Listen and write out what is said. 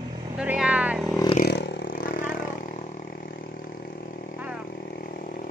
Durian. Klaro. Ah.